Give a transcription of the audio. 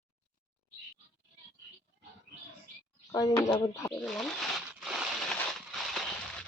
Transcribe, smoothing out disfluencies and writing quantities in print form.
কয়দিন যাবত ভাবে গেলাম।